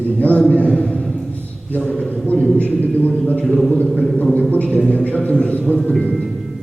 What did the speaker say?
Степенями, с первой категории, высшей категории начали работать по электронной почте, а не общаться между собой в принципе.